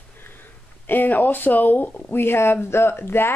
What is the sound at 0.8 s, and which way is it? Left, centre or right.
Speech, left.